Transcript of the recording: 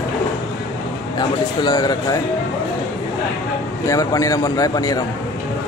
यहाँ पर डिस्प्ले लगा कर रखा है। यहाँ पर पनीरम बन रहा है, पनीरम।